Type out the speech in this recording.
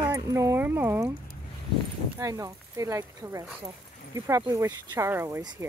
Not normal. I know, they like Teressa. You probably wish Chara was here.